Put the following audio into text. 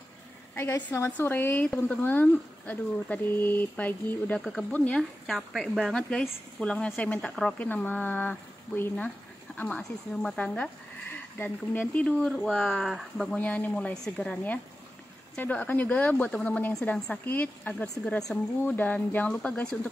Hai guys, selamat sore teman-teman. Aduh, tadi pagi udah ke kebun ya, capek banget guys. Pulangnya saya minta kerokin sama Bu Ina, sama asisten rumah tangga, dan kemudian tidur. Wah, bangunnya ini mulai segeran ya. Saya doakan juga buat teman-teman yang sedang sakit agar segera sembuh, dan jangan lupa guys untuk